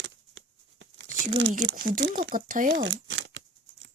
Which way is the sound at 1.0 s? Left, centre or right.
Right.